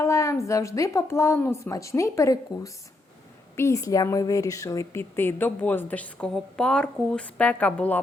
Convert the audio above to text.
Завжди по плану смачний перекус. Після ми вирішили піти до Боздоського парку. Спека була.